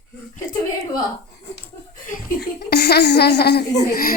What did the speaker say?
ಅದು ಬೇಡವಾ?